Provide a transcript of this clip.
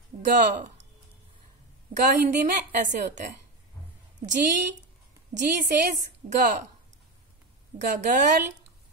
ग। ग हिंदी में ऐसे होता है। जी, जी सेज ग, ग गर्ल।